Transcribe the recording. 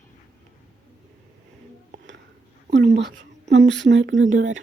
Oğlum bak, ben bu sniper'ı döverim.